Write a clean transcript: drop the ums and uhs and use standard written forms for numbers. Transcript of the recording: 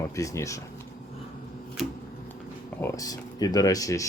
Пізніше. Ось. І, до речі,